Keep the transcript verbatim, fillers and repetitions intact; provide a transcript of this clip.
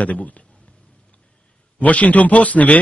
بود. واشنگتن پست نوشت.